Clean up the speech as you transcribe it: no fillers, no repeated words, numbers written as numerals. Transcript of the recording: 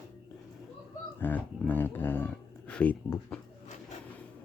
At mga ka-Facebook.